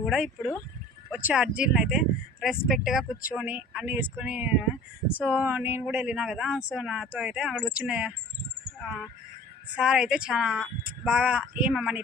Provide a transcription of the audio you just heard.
కూడా ఇప్పుడు వచ్చే అర్జీలను అయితే రెస్పెక్ట్గా కూర్చొని అన్నీ చేసుకొని. సో నేను కూడా వెళ్ళినా కదా, సో నాతో అయితే అక్కడ కూర్చునే సార్ అయితే చాలా బాగా ఏమమ్మా నీ.